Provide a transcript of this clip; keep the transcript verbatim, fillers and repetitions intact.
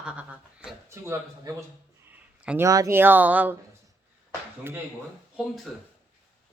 자, 친구들 앞에서 한번 해보자. 안녕하세요. 정재희 군 홈트.